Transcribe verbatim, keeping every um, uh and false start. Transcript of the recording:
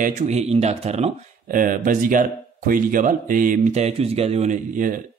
ይሄ inductor ነው። በዚህ ጋር coil ይገባል። ይሄ የሚታያችሁ እዚህ ጋር የሆነ።